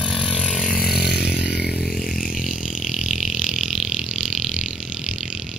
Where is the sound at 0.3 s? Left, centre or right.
Left.